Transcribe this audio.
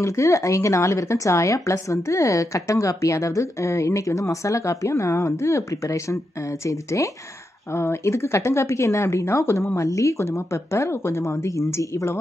எங்களுக்கு எங்கள் 4 பேருக்கும் சாயா ப்ளஸ் வந்து கட்டங்காப்பி, அதாவது இன்றைக்கி வந்து மசாலா காப்பியும் நான் வந்து ப்ரிப்பரேஷன் செய்துட்டேன். இதுக்கு கட்டங்காப்பிக்கு என்ன அப்படின்னா கொஞ்சமாக மல்லி, கொஞ்சமாக பெப்பர், கொஞ்சமாக வந்து இஞ்சி, இவ்வளோ.